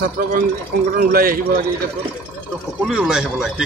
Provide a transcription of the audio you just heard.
ছাত্ৰ সংগঠন ওলাই আহিব লাগে এই ক্ষেত্ৰত। সকলোৱে ওলাই আহিব লাগে।